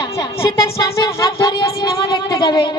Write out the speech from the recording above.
সে তার স্বামীর হাত ধরিয়ে সিনেমা দেখতে যাবে।